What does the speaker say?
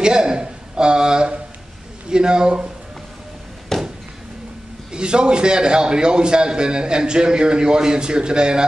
Again, you know, he's always there to help, and he always has been. And Jim, you're in the audience here today, and